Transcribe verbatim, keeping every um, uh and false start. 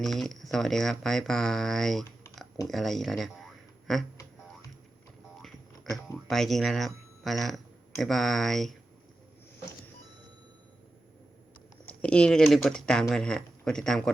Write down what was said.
นี้สวัสดีครับ บ๊ายบายอุ๊ยอะไรอีกแล้วเนี่ย ฮะ อ่ะไปจริงแล้วนะครับ ไปแล้ว บ๊ายบาย อีนี้อย่าลืมกดติดตามด้วยนะฮะ กดติดตามกด